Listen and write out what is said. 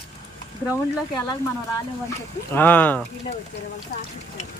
Ground లోకి ఎలాగ మనం రాలేము అని చెప్పి వీళ్ళే వచ్చారు, వాళ్ళు సహకరించారు.